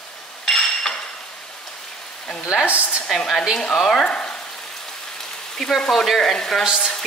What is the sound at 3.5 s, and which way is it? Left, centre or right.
Speech, centre.